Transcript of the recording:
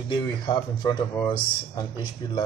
Today we have in front of us an HP.